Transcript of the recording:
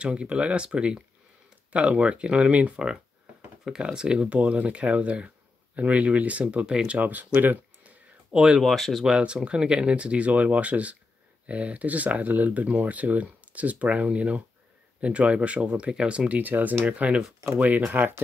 chunky, but like that's pretty, that'll work, you know what I mean, for cattle. So you have a bull and a cow there, and really, really simple paint jobs with a oil wash as well. So I'm kind of getting into these oil washes. They just add a little bit more to it. It's just brown, you know. Then dry brush over and pick out some details, and you're kind of away in a hack.